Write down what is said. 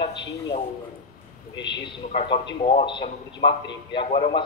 Tinha o registro no cartório de imóveis, tinha número de matrícula. E agora é uma